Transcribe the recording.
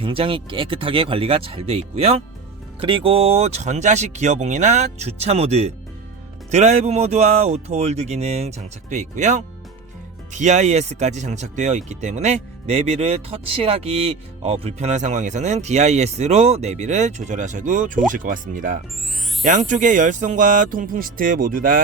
굉장히 깨끗하게 관리가 잘 돼 있고요. 그리고 전자식 기어봉이나 주차 모드, 드라이브 모드와 오토 홀드 기능 장착되어 있고요. DIS까지 장착되어 있기 때문에 내비를 터치하기 불편한 상황에서는 DIS로 내비를 조절하셔도 좋으실 것 같습니다. 양쪽에 열선과 통풍 시트 모두 다